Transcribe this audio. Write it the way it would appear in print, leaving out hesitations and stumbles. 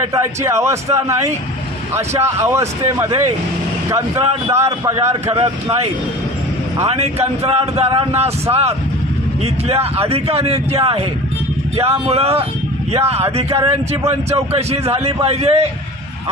भेटायची अवस्था नाही. अशा अवस्थेमध्ये कंत्राटदार पगार करत नाहीत आणि कंत्राटदारांना साथ इथल्या अधिकाऱ्यांची आहे. त्यामुळं या अधिकाऱ्यांची पण चौकशी झाली पाहिजे.